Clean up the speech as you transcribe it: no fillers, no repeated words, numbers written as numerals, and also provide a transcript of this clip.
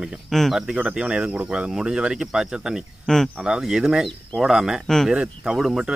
பருத்திக்கோட்டை தீவனம் எதுவும் கொடுக்கக்கூடாது. முடிஞ்ச வரைக்கும் பச்சை தண்ணி, அதாவது எதுவுமே போடாம வெறும் தவிடு மட்டும்.